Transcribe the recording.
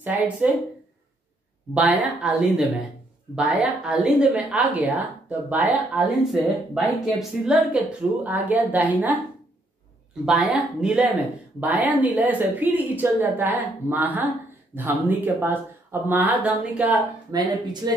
Side से बायां आलिंद में, बायां आलिंद में आ गया तो बायां आलिंद से बाई कैप्सुलर के थ्रू आ गया दाहिना बायां निलय में, बायां निलय से फिर ये चल जाता है महाधमनी के पास। अब महाधमनी का मैंने पिछले